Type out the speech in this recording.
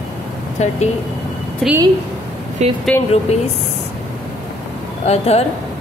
33 15 rupees other.